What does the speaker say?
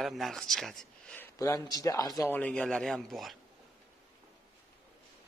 Qarab narxi chiqadi. Bularning ichida arzon olinganlari ham bor.